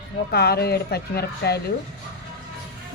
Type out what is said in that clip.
ఒక 6-7 పచ్చిమిరపకాయలు.